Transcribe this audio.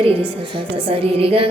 రి స స స రి రి గ.